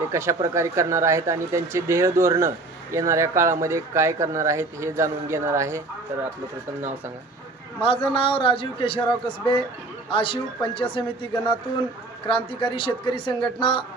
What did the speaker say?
ते कशा प्रकारे करणार आहेत आणि त्यांचे ध्येय धोरणं येणाऱ्या काळामध्ये काय करणार आहेत हे जाणून घेणार आहे. तर आपलं प्रथम नाव सांगा. माझं नाव राजीव केशवराव कसबे, आशिव पंचायत समिती गणातून क्रांतिकारी शेतकरी संघटना.